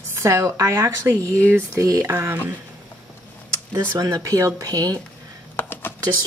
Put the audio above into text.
So I actually used the this one, the Peeled Paint.